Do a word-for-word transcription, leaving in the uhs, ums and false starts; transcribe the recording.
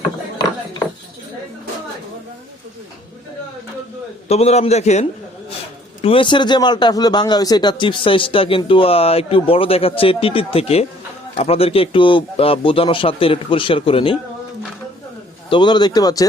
তো বন্ধুরা, আপনি দেখেন, টু এস এর যে মালটা আসলে ভাঙা হয়েছে, এটা চিপ সাইজটা কিন্তু আহ, একটু বড় দেখাচ্ছে টিটির থেকে। আপনাদেরকে একটু আহ, বোঝানোর সাথে একটু পরিষ্কার করে নিই। তো বন্ধুরা, দেখতে পাচ্ছেন।